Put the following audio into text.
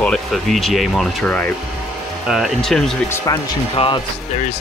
Got it for VGA monitor out. In terms of expansion cards, there is